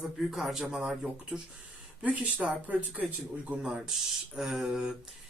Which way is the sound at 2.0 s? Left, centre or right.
Right.